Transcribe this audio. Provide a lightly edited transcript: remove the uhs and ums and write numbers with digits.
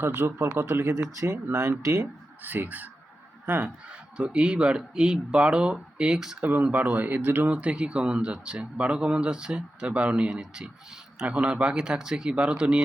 যোগফল কত লিখে দিচ্ছি? 96। হ্যাঁ, তো এইবার এই 12 এক্স এবং 12 ওয়াই এই দুটোর মধ্যে কি কমন যাচ্ছে? 12 কমন যাচ্ছে, তাই 12 নিয়ে নিচ্ছি। এখন আর বাকি থাকছে কি? 12 তো নিয়ে।